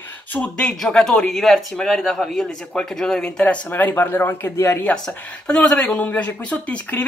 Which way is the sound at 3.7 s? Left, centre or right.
Left.